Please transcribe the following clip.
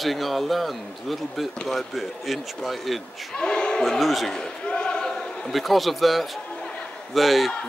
Losing our land little bit by bit, inch by inch. We're losing it. And because of that, they